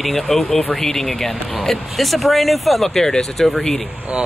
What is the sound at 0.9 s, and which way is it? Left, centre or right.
Speech, centre.